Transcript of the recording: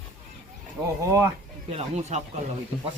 ઓહો, પેલા હું સાફ કરી લઉં તો પછી.